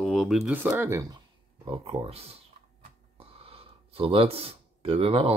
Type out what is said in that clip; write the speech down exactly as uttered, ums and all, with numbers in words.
We'll be deciding, of course. So let's get it on.